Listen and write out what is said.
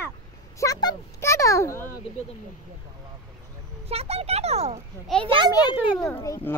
সাঁতার কাটো, সাঁতার কাটো। এই যে আমি।